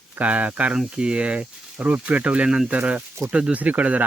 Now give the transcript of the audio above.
कारण की रोप पेटवल्यानंतर कुठं दुसरीकडे जर.